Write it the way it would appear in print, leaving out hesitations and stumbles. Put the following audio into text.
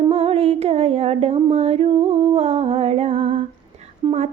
મળી ગયા ડમરુવાળા.